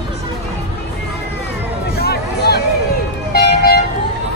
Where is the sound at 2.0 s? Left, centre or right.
Left.